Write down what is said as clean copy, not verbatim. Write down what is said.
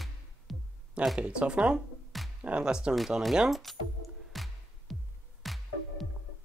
Okay, it's off now. And let's turn it on again.